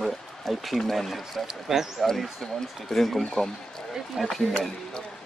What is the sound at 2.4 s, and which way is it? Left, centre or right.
Speech, centre.